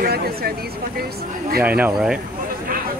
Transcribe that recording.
Ruckus are these fuckers? Yeah, I know, right?